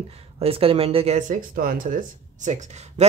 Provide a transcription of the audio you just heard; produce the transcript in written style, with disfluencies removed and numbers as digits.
और इसका रिमाइंडर क्या है 6, तो आंसर is 6।